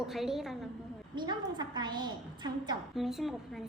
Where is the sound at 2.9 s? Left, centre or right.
Centre.